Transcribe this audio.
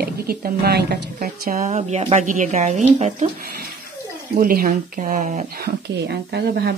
Lagi kita main kacau-kacau biar bagi dia garing, lepas tu boleh angkat. Okey, antara bahan.